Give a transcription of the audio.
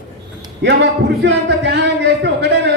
ఇక మా పురుషులంతా త్యాగం చేస్తే ఒకటే.